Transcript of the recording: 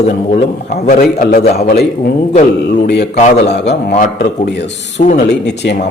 மூலம் அவரை அல்லது அவளை உங்களுடைய காதலாக மாற்றக்கூடிய சூழ்நிலை நிச்சயமாக.